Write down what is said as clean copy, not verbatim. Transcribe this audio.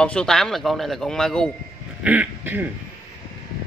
Con số 8 là con này là con Magu.